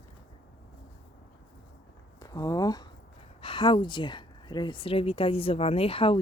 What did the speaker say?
Po hałdzie, zrewitalizowanej hałdzie.